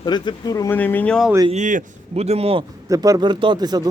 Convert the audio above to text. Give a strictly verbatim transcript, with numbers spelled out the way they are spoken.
Рецептуру ми не міняли і будемо тепер вертатися до.